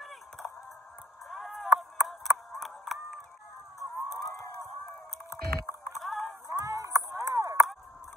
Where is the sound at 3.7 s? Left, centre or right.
Left.